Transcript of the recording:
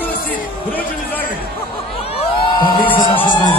Da si rođen u Zagrebu. Pa nisam baš.